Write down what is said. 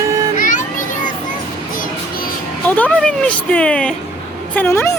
Aynı Yusuf gibi. O da mı binmişti? Sen ona mı?